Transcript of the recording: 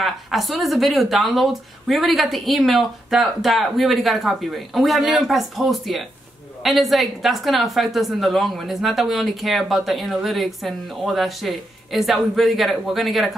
As soon as the video downloads, we already got the email that we already got a copyright. And we haven't even pressed post yet. And it's like, that's gonna affect us in the long run. It's not that we only care about the analytics and all that shit. It's that we really we're gonna get a